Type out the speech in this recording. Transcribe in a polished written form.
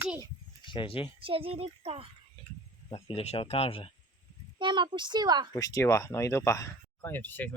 Siedzi? Siedzi rybka. Za chwilę się okaże. Nie ma, puściła. Puściła, no i dupa. Koniec dzisiejszego.